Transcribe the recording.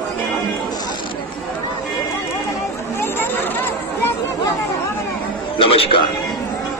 नमस्कार।